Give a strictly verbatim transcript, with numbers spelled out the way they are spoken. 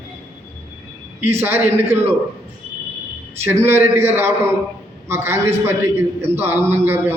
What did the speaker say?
ఈసారి ఎన్నికల్లో షర్మిలారెడ్డి గారు రావటం మా కాంగ్రెస్ పార్టీకి ఎంతో ఆనందంగా.